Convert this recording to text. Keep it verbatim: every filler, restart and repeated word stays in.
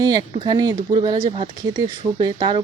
একটুখানি দুপুরবেলা যে ভাত খেতে শোবে তার।